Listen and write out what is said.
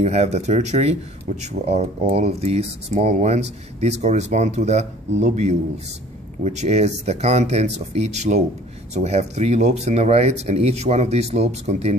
You have the tertiary, which are all of these small ones. These correspond to the lobules, which is the contents of each lobe. So we have three lobes in the right, and each one of these lobes contain